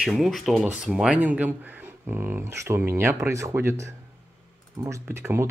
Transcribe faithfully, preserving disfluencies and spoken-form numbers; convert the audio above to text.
Чему, что у нас с майнингом, что у меня происходит. Может быть, кому-то.